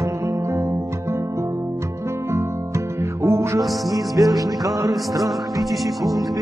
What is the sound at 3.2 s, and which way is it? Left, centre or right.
Music, right.